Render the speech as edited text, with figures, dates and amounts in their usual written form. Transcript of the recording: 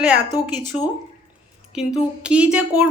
এত কিছু, কিন্তু কি যে করব।